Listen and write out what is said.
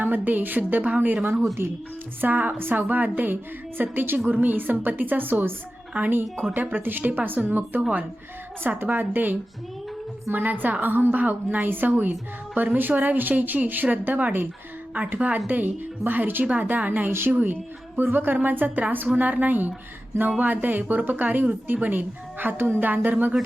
मनामध्ये शुद्ध भाव निर्माण होतील. सहावा अध्याय, सत्तेची गुर्मी, संपत्तीचा सोस आणि खोट्या प्रतिष्ठेपासून मुक्त व्हाल. सातवा अध्याय, मनाचा अहंभाव नाहीसा होईल, परमेश्वराविषयीची श्रद्धा वाढेल. आठवा अध्याय, बाहेरची बाधा नाहीशी होईल, पूर्वकर्माचा त्रास होणार नाही. नववा अध्याय, परोपकारी वृत्ती बनेल, हातून दानधर्म.